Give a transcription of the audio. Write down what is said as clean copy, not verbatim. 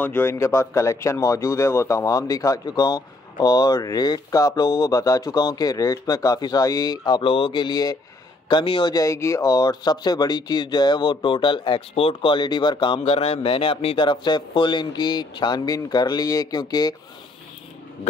जो इनके पास कलेक्शन मौजूद है वो तमाम दिखा चुका हूँ और रेट्स का आप लोगों को बता चुका हूँ कि रेट्स में काफ़ी सारी आप लोगों के लिए कमी हो जाएगी। और सबसे बड़ी चीज़ जो है वो total export quality पर काम कर रहे हैं। मैंने अपनी तरफ से फुल इनकी छानबीन कर ली है क्योंकि।